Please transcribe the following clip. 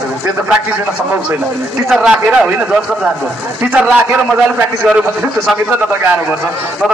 त्यो त प्र्याक्टिस गर्न सम्भव छैन। टिचर राखेर होइन, जस जानु टिचर राखेर मजाले प्र्याक्टिस गर्यो भने त्यो सकिन्छ, नत्र गाह्रो पर्छ। नत्र।